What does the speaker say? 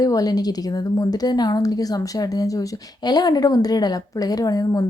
പോലെ എനിക്കിരിക്കുന്നത്. മുന്തിരി തന്നെയാണോ എന്ന് എനിക്ക് സംശയമായിട്ട് ഞാൻ ചോദിച്ചു. ഇല കണ്ടിട്ട് മുന്തിരിയുടെ ഇല. പുള്ളിക്കാരി പറഞ്ഞത്.